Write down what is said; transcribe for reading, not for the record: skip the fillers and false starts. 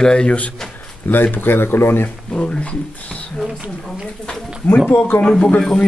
A ellos la época de la colonia. Pobrecitos. Muy poco, muy poca comida.